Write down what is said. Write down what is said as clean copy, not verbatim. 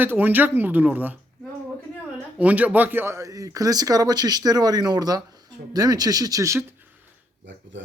Evet, oyuncak mı buldun orada? Yo, bakınıyor öyle. Oyuncak bak ya, klasik araba çeşitleri var yine orada. Değil mi? Çeşit çeşit. Bak bu da.